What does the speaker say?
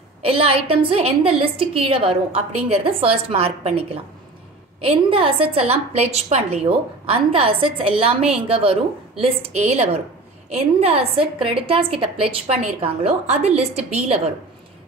எல்லா ஐட்டம்ஸும் எந்த லிஸ்ட்டு கீழே வரும் அப்படிங்கிறத ஃபர்ஸ்ட் மார்க் பண்ணிக்கலாம். எந்த அசட்ஸ் எல்லாம் பிளெட்ஜ் பண்ணலையோ அந்த அசட்ஸ் எல்லாமே எங்கே வரும்? லிஸ்ட் ஏல வரும். எந்த அசட் கிரெடிட்டார்ஸ் கிட்ட பிளெட்ஜ் பண்ணியிருக்காங்களோ அது லிஸ்ட் பியில் வரும்.